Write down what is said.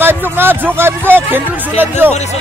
Chrokabijok na, chrokabijok, candle sona bijok.